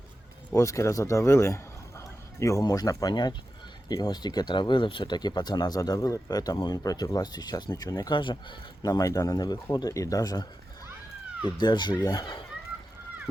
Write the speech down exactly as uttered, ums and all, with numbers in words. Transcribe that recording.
Оскара задавили, його можна понять, його стільки травили, все-таки пацана задавили, поэтому він проти власті зараз нічого не каже, на Майдани не виходить і навіть піддержує.